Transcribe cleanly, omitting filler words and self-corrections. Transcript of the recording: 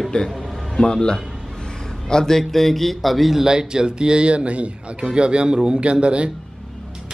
है मामला। अब देखते हैं कि अभी लाइट जलती है या नहीं, क्योंकि अभी हम रूम के अंदर हैं।